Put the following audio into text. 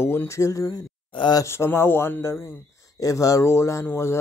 Own children. Some are wondering if Roland was.